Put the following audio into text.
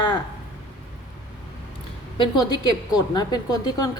เป็นคนที่เก็บกดนะ เป็นคนที่ค่อน